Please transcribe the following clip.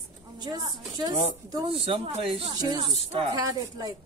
Just Well, don't someplace there's a just stop. Cut it like.